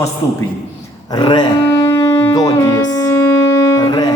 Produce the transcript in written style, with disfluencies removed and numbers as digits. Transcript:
Ступінь. Ре, до дієз, ре.